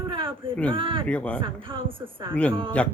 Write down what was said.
ราวพื้น เรื่อง บ้าน เรียกว่า สังทองสุดสาคร เรื่องยักษ์